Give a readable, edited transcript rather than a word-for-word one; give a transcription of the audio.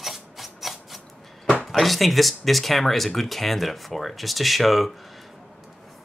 I just think this camera is a good candidate for it, just to show.